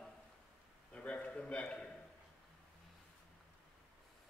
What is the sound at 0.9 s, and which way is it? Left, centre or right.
A man's voice, left.